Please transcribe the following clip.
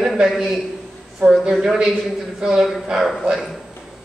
And Becky for their donation to the Philadelphia Power Play.